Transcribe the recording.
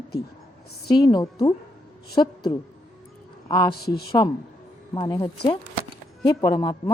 শ্রীনতু শত্রু আশিসম মানে হচ্ছে হে পরমাত্মা।